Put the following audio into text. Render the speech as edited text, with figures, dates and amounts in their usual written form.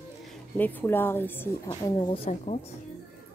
Les foulards ici à 1,50 €.